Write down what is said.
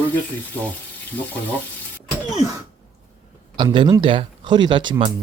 월계수잎도 넣고요. 안 되는데 허리 다치면.